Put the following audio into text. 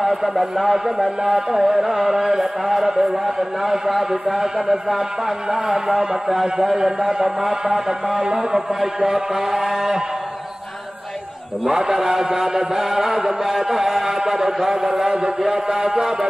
Samaṇo samaṇo thero revato rativaḍḍhano sobhito guṇasampanno anomadassī anuttamo paṭhamo lokapajjoto dhammadharā santesaro sumedho appaṭipuggalo sukkaṭo